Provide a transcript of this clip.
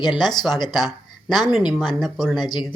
ಎಲ್ಲ ಸ್ವಾಗತ. ನಾನು ನಿಮ್ಮ ಅನ್ನಪೂರ್ಣ.